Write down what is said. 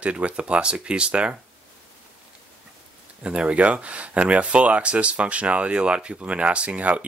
With the plastic piece there. And there we go. And we have full access functionality. A lot of people have been asking how